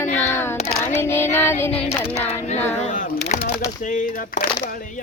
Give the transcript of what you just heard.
தானே நாதினன் தன்னானா. முன்னோர்கள் செய்த பெரும்பாலையா.